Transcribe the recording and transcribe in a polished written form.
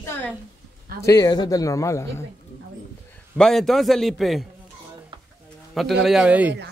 Sí, ese es del normal. Ajá. Vaya, entonces, Lipe. No tiene la llave ahí.